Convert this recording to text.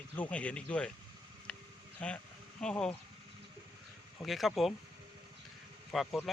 ลูกให้เห็นอีกด้วย ฮะโอ้โห โอเคครับผม ฝากกดไล